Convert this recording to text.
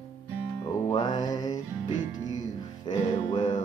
Oh, I bid you farewell.